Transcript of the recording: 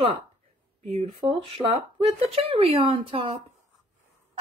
Schlop. Beautiful schlop with the cherry on top.